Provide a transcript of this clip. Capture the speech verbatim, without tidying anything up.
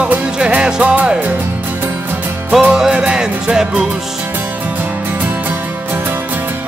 Ryge til Hashøj på et antabus.